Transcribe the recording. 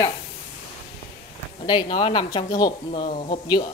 Ở đây nó nằm trong cái hộp nhựa.